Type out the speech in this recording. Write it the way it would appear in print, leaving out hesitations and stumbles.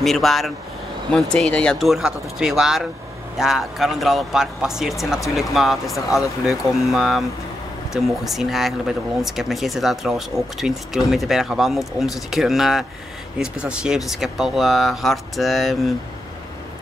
Meer waren. Monté dat ja doorgaat dat er twee waren. Ja, kan er al een paar gepasseerd zijn natuurlijk, maar het is toch altijd leuk om te mogen zien eigenlijk bij de ballons. Ik heb me gisteren daar trouwens ook 20 kilometer bijna gewandeld om ze te kunnen in special shapes. Dus ik heb al hard.